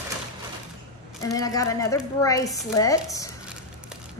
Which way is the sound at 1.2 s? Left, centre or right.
Centre.